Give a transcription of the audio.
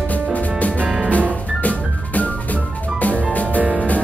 (no speech)